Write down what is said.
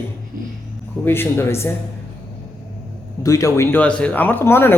খুবই সুন্দর হয়েছে। দুইটা উইন্ডো আছে। আমার তো মনে হয় না।